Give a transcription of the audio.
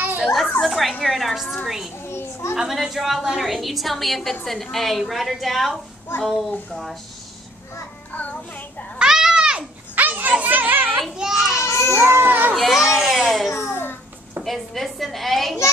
So let's look right here at our screen. I'm going to draw a letter and you tell me if it's an A. Right or down? Oh gosh. Oh my God. Is this an A? Yes. Yes. Is this an A?